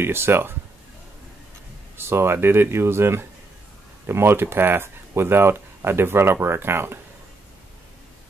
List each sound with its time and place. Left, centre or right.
0.0 s speech: right
2.0 s speech: right